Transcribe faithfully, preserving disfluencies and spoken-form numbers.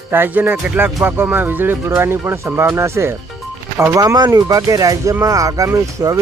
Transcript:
રાજ્યના કેટલાક ભાગોમાં વીજળી પડવાની પણ સંભાવના છે. હવામાન વિભાગે રાજ્યમાં આગામી ચોવીસ.